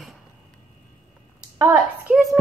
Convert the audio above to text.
Excuse